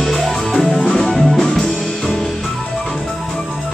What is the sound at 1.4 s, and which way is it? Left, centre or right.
Music, centre.